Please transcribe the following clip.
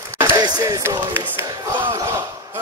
This is what he said. Fuck off.